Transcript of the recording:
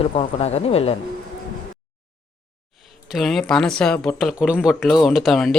కొనుక్కున్నా కానీ వెళ్ళాను. చూడండి, పనస బుట్టలు, కుడుము బుట్టలు వండుతామండి.